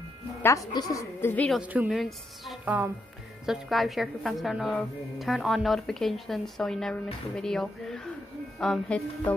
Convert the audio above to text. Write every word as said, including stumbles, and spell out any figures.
That's this is this video is two minutes. Um, subscribe, share with your friends, turn on, turn on notifications so you never miss a video. Um, hit the